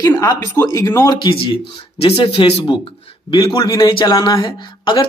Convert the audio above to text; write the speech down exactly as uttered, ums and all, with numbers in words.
लेकिन आप इसको इग्नोर कीजिए। जैसे फेसबुक बिल्कुल भी नहीं चलाना है। अगर।